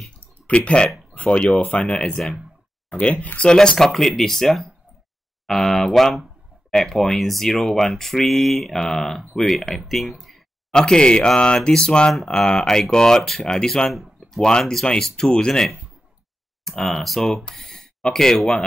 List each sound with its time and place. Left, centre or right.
0.5 s speech: left
3.6 s speech: centre
10.7 s speech: centre
13.9 s a sound: centre
14.4 s speech: centre